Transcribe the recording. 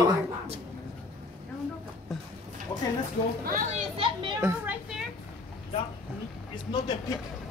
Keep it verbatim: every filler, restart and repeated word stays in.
Okay, let's go. Molly, is that mirror right there? That is not the peak.